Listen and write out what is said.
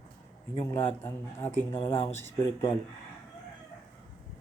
Inyong lahat ang aking nalalaman sa spiritual.